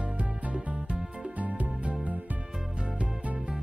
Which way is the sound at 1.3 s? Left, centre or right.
Right.